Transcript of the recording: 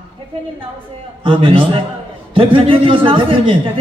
대표님 나오세요. 그러면은 대표님 어디 가세요? 대표님.